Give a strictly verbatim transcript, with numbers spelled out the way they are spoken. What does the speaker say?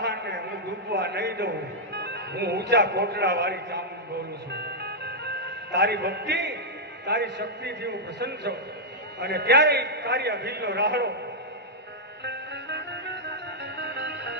હું ડૂબવા નહીં દઉં. હું ઊંચા કોટડા વાળી ચામુંડ બોલું છું. તારી ભક્તિ, તારી શક્તિથી હું પ્રસન્ન છું. અને ત્યારે કાર્ય ભીલનો રાહડો.